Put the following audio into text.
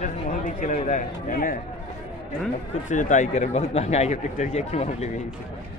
महू भी खेला है ना, अब खुद से जोताई करे, बहुत महंगाई है ट्रैक्टर की मामले में।